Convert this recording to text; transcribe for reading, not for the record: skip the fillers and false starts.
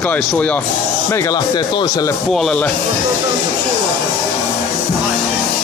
Ratkaisu ja meikä lähtee toiselle puolelle.